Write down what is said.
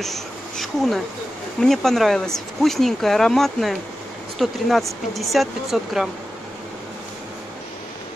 Шхуна. Мне понравилось. Вкусненькая, ароматная. 113,50, 500 грамм.